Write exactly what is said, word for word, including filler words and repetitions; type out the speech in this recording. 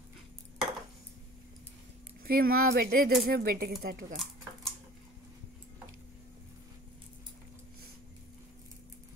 फिर माँ बेटे दूसरे बेटे के साथ होगा।